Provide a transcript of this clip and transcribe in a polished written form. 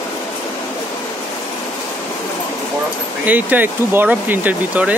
এইটা একটু বড় প্রিন্টের ভিতরে।